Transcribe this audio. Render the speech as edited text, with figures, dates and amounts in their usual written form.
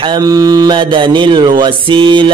মুহাম্মাদানিল ওয়াসিলা।